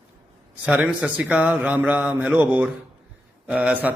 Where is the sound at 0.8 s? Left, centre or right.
Centre.